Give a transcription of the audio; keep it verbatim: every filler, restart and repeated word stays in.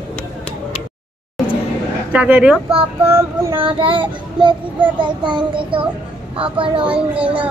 क्या कह रही हो? पापा बना रहा है, मैं भी बैठ जाएंगे तो पापा रोएंगे ना।